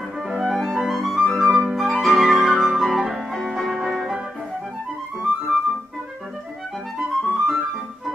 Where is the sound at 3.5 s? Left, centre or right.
Centre.